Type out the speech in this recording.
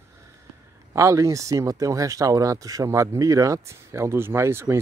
Ali em cima tem um restaurante chamado Mirante, é um dos mais conhecidos.